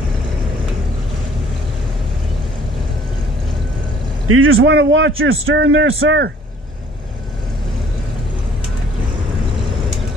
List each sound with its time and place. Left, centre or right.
4.3 s a man's voice: right